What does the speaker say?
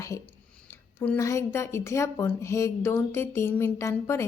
आहे. पुन्हा एकदा इथे आपण हे एक 2 ते 3 मिनिटांपर्यंत.